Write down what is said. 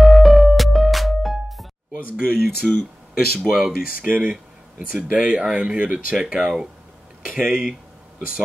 What's good, YouTube? It's your boy LV Skinny, and today I am here to check out K. The song.